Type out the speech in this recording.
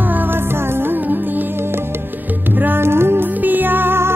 වසන්තියේ රන් පියා.